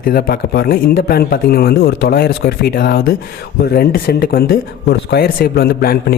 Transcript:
இதை பார்க்க போகிறோங்க. இந்த பிளான் பார்த்தீங்கன்னா வந்து ஒரு 900 ஸ்கொயர் ஃபீட், அதாவது ஒரு 2 சென்ட்டுக்கு வந்து ஒரு ஸ்கொயர் ஷேப்பில் வந்து பிளான் பண்ணி.